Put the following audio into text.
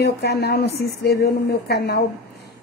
Meu canal, não se inscreveu no meu canal.